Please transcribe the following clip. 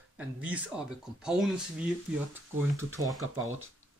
And these are the components we are going to talk about.